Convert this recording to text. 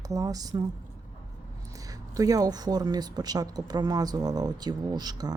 Класно. То я у формі спочатку промазувала оті вушка.